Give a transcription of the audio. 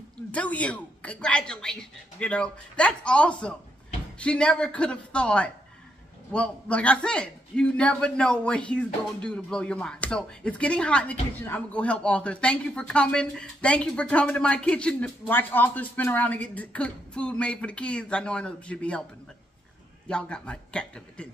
Do you? Congratulations. You know, that's awesome. She never could have thought, well, like I said, you never know what he's going to do to blow your mind. So it's getting hot in the kitchen. I'm going to go help Arthur. Thank you for coming. Thank you for coming to my kitchen to watch Arthur spin around and get cook food made for the kids. I know I should be helping, but you all got my captive attention.